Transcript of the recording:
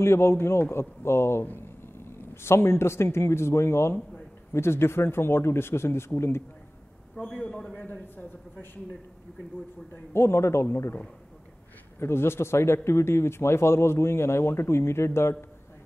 About some interesting thing which is going on, which is different from what you discuss in the school. And the Probably you're not aware that it's as a profession that you can do it full time. Oh, not at all, not at all. Okay. It was just a side activity which my father was doing, and I wanted to imitate that.